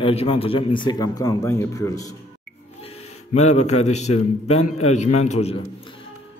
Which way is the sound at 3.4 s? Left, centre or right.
Left.